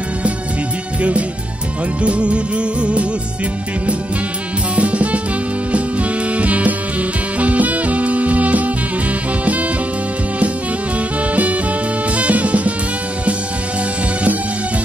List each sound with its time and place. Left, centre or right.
2.0 s music: right
4.7 s music: right
12.2 s music: right